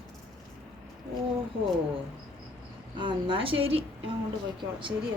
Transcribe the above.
ഓഹോ, ആ എന്നാൽ ശരി, ഞാൻ കൊണ്ട് പോയിക്കോളാം. ശരി.